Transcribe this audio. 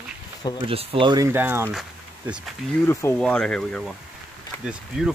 We're just floating down this beautiful water here. We got this beautiful.